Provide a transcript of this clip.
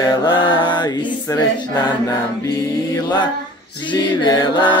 I srećna nam bila, živela.